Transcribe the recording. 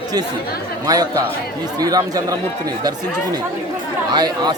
చేసి మా యొక్క ఈ శ్రీరామచంద్రమూర్తిని దర్శించుకుని ఆ.